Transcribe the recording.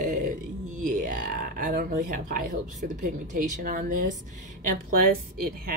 Yeah, I don't really have high hopes for the pigmentation on this. And plus, it